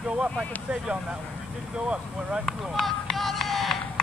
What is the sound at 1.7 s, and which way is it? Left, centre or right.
Speech, right.